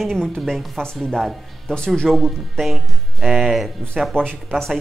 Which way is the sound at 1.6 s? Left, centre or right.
Centre.